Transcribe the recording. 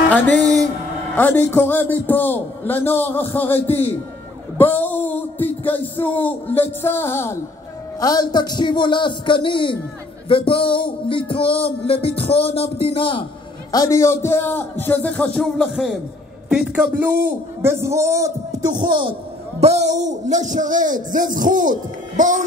אני קורא מפה לנוער החרדי, בואו תתגייסו לצה"ל, אל תקשיבו לעסקנים, ובואו לתרום לביטחון המדינה. אני יודע שזה חשוב לכם, תתקבלו בזרועות פתוחות, בואו לשרת, זה זכות, בואו.